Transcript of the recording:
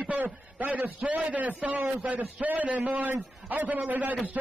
People, they destroy their souls, they destroy their minds, ultimately they destroy